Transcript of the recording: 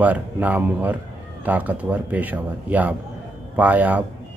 नामवर, ताकतवर, पेशावर। याब, पायाब।